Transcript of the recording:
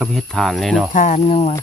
กับเฮ็ดทานเลยเนาะ ทานยังวะ